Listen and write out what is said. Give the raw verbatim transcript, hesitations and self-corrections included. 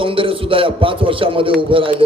सौंदर्य सुद्धा या पाच वर्षामध्ये उभं राहिले.